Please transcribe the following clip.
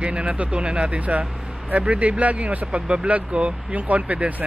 Na natutunan natin sa everyday vlogging o sa pagbablog ko, yung confidence na.